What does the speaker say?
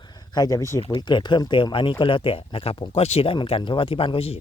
ใครจะไปฉีดปุ๋ยเกรดเพิ่มเติมอันนี้ก็แล้วแต่นะครับผมก็ฉีดได้เหมือนกันเพราะว่าที่บ้านก็ฉีด